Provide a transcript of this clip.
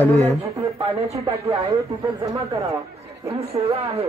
चालू आहे. जिथे पाण्याची टाकी आहे तिथे जमा करावा, ही सेवा आहे.